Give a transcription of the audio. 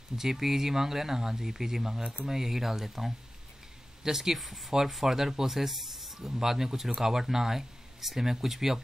JPEG मांग रहे हैं ना, हाँ JPEG मांग रहा है, तो मैं यही डाल देता हूँ, जस्ट कि for further process बाद में कुछ रुकावट ना आए, इसलिए मैं कुछ भी।